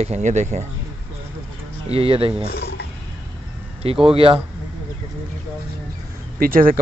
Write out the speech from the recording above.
देखें, ये देखें, ये देखें, ठीक हो गया। पीछे से।